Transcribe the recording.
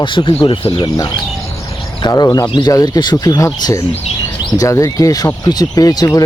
অসুখী করে ফেলবেন না। কারণ আপনি যাদেরকে সুখী ভাবছেন, যাদেরকে সব কিছু পেয়েছে বলে।